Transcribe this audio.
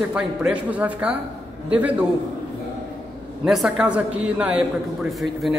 Você faz empréstimo, você vai ficar devedor. Nessa casa aqui, na época que o prefeito